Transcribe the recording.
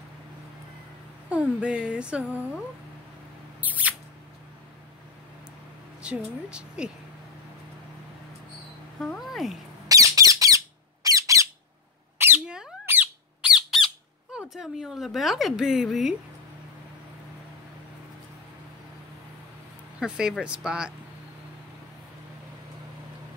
Un beso. Georgie. Hi. Yeah? Oh, tell me all about it, baby. Her favorite spot.